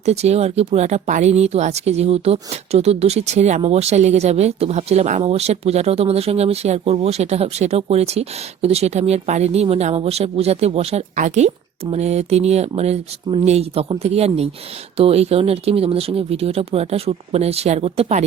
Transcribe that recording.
চেয়েও আর কি পুরাটা পারিনি। তো আজকে যেহেতু চতুর্দশী ছেড়ে অমাবস্যায় লেগে যাবে, তো ভাবছিলাম অমাবস্যার পূজাটাও তোমাদের সঙ্গে আমি শেয়ার করব, সেটাও করেছি, কিন্তু সেটা আমি আর পারিনি। মানে অমাবস্যার পূজাতে বসার আগেই মানে তিনি মানে নেই, তখন থেকেই আর নেই। তো এই কারণে আর কি আমি তোমাদের সঙ্গে ভিডিওটা পুরোটা শ্যুট মানে শেয়ার করতে পারি।